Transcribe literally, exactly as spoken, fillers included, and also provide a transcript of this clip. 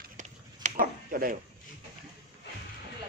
Cho đều.